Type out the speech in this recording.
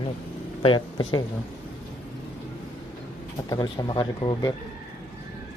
Payat pa siya, eh, no? Matagal siya makarecover.